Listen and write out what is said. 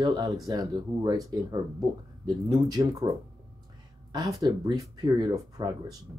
Alexander, who writes in her book, The New Jim Crow, after a brief period of progress,